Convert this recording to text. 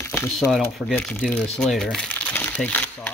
Just so I don't forget to do this later, take this off.